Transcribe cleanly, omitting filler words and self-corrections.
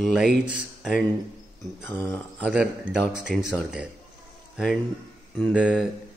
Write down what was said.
Lights and other dark stains are there. And in the